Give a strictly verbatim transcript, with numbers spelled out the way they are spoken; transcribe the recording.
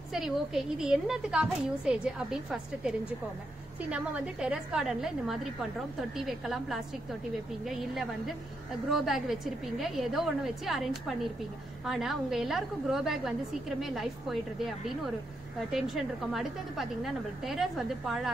சரி, ஓகே, இது என்னத்துக்காக யூசேஜ் அப்படின்னு ஃபர்ஸ்ட் தெரிஞ்சுக்கோங்க. சரி, நம்ம வந்து டெரஸ் கார்டன்ல இந்த மாதிரி பண்றோம். தொட்டி வைக்கலாம், பிளாஸ்டிக் தொட்டி வைப்பீங்க, இல்ல வந்து க்ரோ பேக் வச்சிருப்பீங்க, ஏதோ ஒன்று வச்சு அரேஞ்ச் பண்ணிருப்பீங்க. ஆனா உங்க எல்லாருக்கும் க்ரோ பேக் வந்து சீக்கிரமே லைஃப் போயிடுறதே அப்படின்னு ஒரு டென்ஷன் இருக்கும். அடுத்தது பாத்தீங்கன்னா நம்ம டெரஸ் வந்து பாழா.